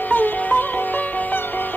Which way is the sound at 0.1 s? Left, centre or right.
Left.